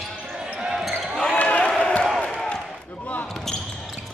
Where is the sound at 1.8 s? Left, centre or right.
Left.